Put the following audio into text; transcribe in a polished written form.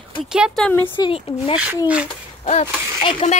We kept on messing up. Hey, come back.